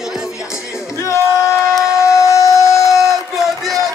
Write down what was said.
¡Tiempo, tiempo!